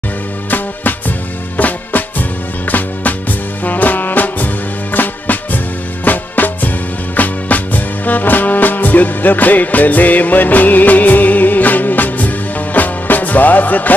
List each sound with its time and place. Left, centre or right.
0.5 s music: left